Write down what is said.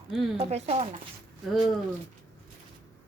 ก็ไปซ่อนนะ เออ